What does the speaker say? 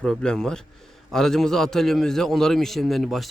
Problem var. Aracımızı atölyemizde onarım işlemlerini başlattık.